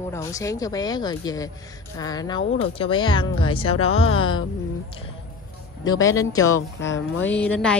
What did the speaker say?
Mua đồ sáng cho bé rồi về nấu đồ cho bé ăn, rồi sau đó đưa bé đến trường là mới đến đây.